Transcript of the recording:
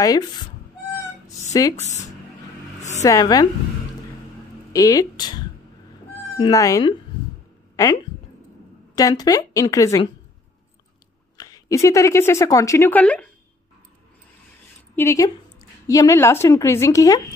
5 6 7 8 9 and 10th पे increasing. इसी तरीके से इसे कंटिन्यू कर लें। ये देखिए, ये हमने लास्ट इंक्रीजिंग की है।